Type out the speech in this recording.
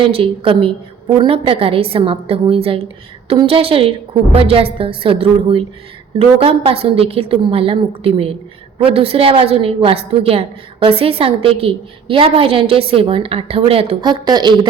कमी पूर्ण प्रकारे समाप्त होऊन जाईल. तुमच्या शरीर खूपच जास्त सदृढ होईल. रोगांपासून देखील तुम्हाला मुक्ती मिळेल. व दुसऱ्या बाजूने वास्तुज्ञान असे सांगते की या भाज्यांचे सेवन आठवड्यातून फक्त एकदा.